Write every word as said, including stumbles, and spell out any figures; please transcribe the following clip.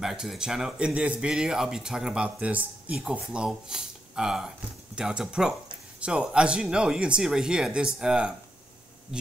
Back to the channel. In this video, I'll be talking about this EcoFlow uh, Delta Pro. So as you know, you can see right here, this uh,